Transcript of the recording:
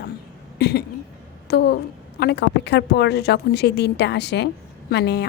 তো অনেক অপেক্ষার পর যখন সেই দিনটা আসে, মানে।